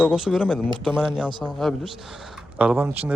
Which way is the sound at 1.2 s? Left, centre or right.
Centre.